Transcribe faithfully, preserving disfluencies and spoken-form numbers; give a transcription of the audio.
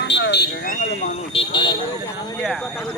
মানুষ।